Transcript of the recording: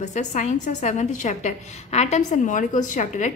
Science 7th chapter atoms and molecules சாப்டரில்.